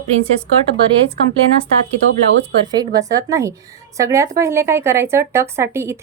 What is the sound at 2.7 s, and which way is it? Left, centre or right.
Speech, centre.